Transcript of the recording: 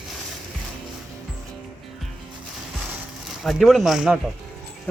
അടിപൊളി മണ്ണാട്ടോ.